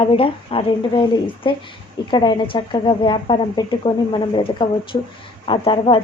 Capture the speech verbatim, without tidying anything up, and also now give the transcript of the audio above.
ఆవిడ ఆ రెండు వేలు ఇస్తే ఇక్కడైనా చక్కగా వ్యాపారం పెట్టుకొని మనం బ్రతకవచ్చు. ఆ తర్వాత.